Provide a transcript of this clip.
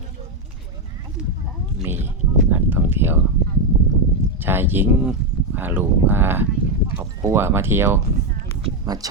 มีนักท่องเที่ยว ชายหญิงพาลูกพาครอบครัวมาเที่ยว มา